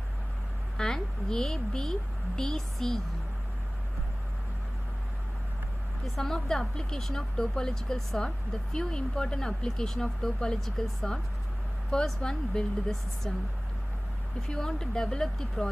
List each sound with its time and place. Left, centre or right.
0.7 s speech: centre
6.0 s speech: centre
14.5 s speech: centre